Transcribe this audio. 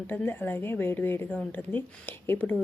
ఉంటుంది, అలాగే వేడివేడిగా ఉంటుంది. ఇప్పుడు.